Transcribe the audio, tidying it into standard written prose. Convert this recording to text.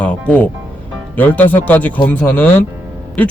나왔고 15가지 검사는.